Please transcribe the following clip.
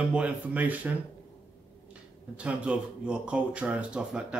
More information in terms of your culture and stuff like that.